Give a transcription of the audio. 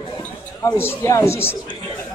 I was just.